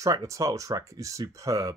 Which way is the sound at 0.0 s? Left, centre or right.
Right.